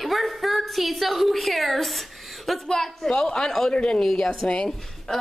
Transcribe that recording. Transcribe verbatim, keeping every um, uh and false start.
We're thirteen, so who cares? Let's watch it. Well, I'm older than you, Yasmin.